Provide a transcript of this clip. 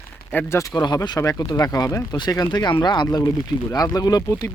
Adjust করা হবে, সব একত্রে রাখা হবে। তো সেখান থেকে আমরা আদলাগুলো বিক্রি করি। আদলাগুলো প্রতি